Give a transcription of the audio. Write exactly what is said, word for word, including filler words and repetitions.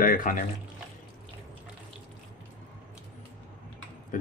जाएगा खाने में।